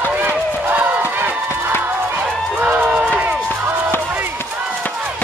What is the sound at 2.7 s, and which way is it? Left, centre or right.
Run, right.